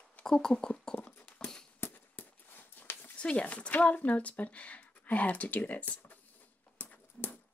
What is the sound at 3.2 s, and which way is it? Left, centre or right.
Speech, left.